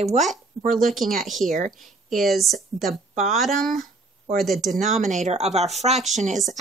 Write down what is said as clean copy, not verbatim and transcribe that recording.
What we're looking at here is the bottom or the denominator of our fraction is